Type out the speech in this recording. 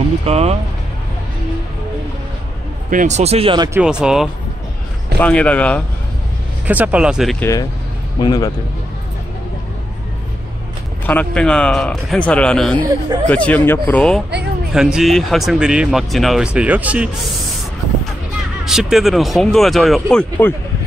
뭡니까? 그냥 소세지 하나 끼워서 빵에다가 케첩 발라서 이렇게 먹는 것 같아요. 파낙뱅아 행사를 하는 그 지역 옆으로 현지 학생들이 막 지나가고 있어요. 역시 10대들은 호응도가 좋아요. 오이 오이.